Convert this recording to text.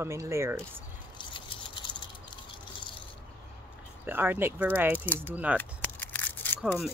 Come in layers. The Hardneck varieties do not come